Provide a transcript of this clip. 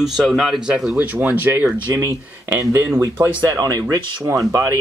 Uso, not exactly which one, Jey or Jimmy, and then we place that on a Rich Swann body.